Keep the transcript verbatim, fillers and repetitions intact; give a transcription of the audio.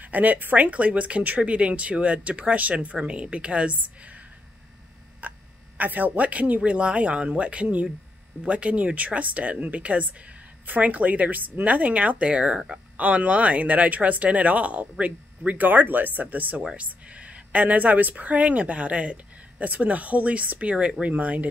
And it frankly was contributing to a depression for me because I felt, what can you rely on? What can you, what can you trust in? Because frankly, there's nothing out there online that I trust in at all, re- regardless of the source. And as I was praying about it, that's when the Holy Spirit reminded